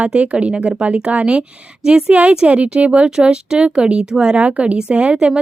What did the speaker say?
ખાતે કડી નગરપાલિકા અને JCI charitable trust કડી દ્વારા કડી શહેર તેમજ